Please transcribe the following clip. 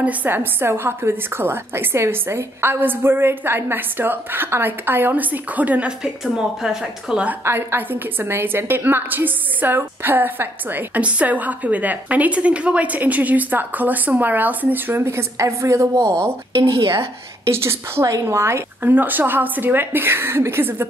Honestly, I'm so happy with this colour. Like, seriously. I was worried that I'd messed up, and I honestly couldn't have picked a more perfect colour. I think it's amazing. It matches so perfectly. I'm so happy with it. I need to think of a way to introduce that colour somewhere else in this room because every other wall in here is just plain white. I'm not sure how to do it because of the